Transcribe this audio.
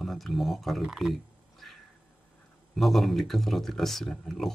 قناة المواقع الربحية. نظرا لكثرة الأسئلة من الأخوة.